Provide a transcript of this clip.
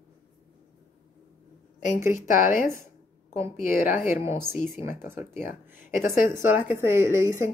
En cristales con piedras, hermosísima esta sortija. Estas son las que se le dicen.